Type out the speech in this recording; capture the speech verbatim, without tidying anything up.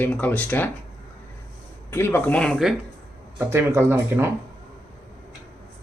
முக்கால் வச்சுட்டேன். கீழ் பக்கமும் நமக்கு பத்தே முக்கால் தான் வைக்கணும்.